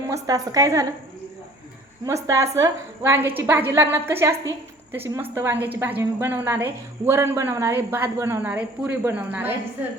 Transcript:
मस्त असं काय झालं, मस्त असं वांग्याची भाजी लग्नात कशी असती तशी मस्त वांग्याची भाजी मी बनवणार आहे. वरण बनवणार आहे, भात बनवणार आहे, पुरी बनवणार आहे.